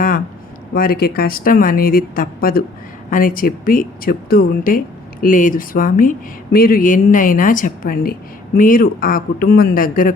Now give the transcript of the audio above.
వారికి కష్టం అనేది తప్పదు అని చెప్తూ ఉంటే, లేదు స్వామి, మీరు ఎన్నైనా చెప్పండి, మీరు ఆ కుటుంబం దగ్గర.